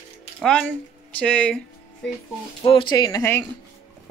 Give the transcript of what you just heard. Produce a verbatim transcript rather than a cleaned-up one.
One, two, Three, four, fourteen, I think.